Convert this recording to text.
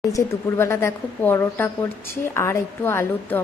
এই যে দুপুরবেলা দেখো পরোটা করছি আর একটু আলুর দম।